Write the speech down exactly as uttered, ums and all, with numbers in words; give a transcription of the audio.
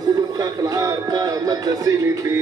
والمخاخ العارقة ما تسيني.